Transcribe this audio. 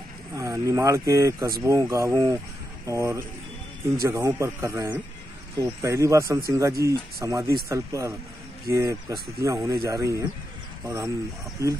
निमाड़ के कस्बों, गांवों और इन जगहों पर कर रहे हैं। तो पहली बार संत सिंगाजी समाधि स्थल पर ये प्रस्तुतियां होने जा रही हैं और हम अपील।